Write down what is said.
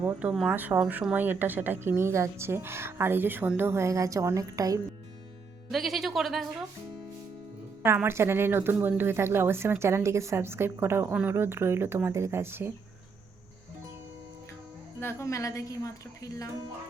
তো মা সব সময় এটা সেটা কিনেই যাচ্ছে। আর এই যে সন্ধ্যে হয়ে গেছে অনেকটাই। দেখে কিছু করে দেখো তো। আমার চ্যানেলে নতুন বন্ধু হয়ে থাকলে অবশ্যই আমার চ্যানেলটিকে সাবস্ক্রাইব করার অনুরোধ রইল তোমাদের কাছে। দেখো মেলা দেখি মাত্র ফিরলাম।